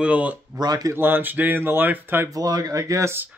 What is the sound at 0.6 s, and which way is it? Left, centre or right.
Speech, right.